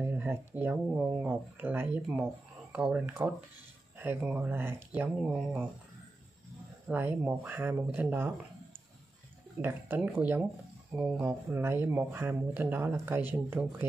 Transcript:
Đây là hạt giống ngô ngọt lai F1 Golden Coast, hay còn gọi là hạt giống ngô ngọt lai F1 hai mũi tên đỏ. Đặc tính của giống ngô ngọt lai F1 hai mũi tên đỏ là cây sinh trưởng khỏe.